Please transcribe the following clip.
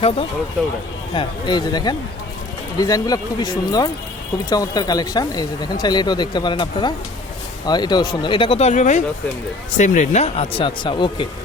তো হ্যাঁ, এই যে দেখেন ডিজাইনগুলো খুবই সুন্দর, খুবই চমৎকার কালেকশন। এই যে দেখেন, চাইলে এটাও দেখতে পারেন আপনারা। এটাও সুন্দর। এটা কত আসবে ভাই? সেম রেট না? আচ্ছা আচ্ছা, ওকে।